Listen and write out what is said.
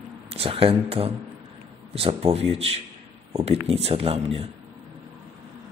Zachęta, zapowiedź, obietnica dla mnie.